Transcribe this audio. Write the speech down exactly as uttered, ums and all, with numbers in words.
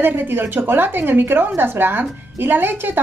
He derretido el chocolate en el microondas Brandt y la leche.